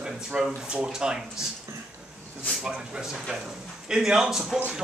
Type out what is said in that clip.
And thrown 4 times. This is quite an impressive game. In the answer, Portugal.